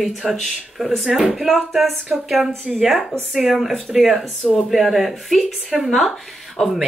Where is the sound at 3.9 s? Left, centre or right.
Centre.